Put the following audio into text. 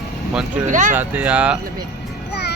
Manchurian સાથે આ.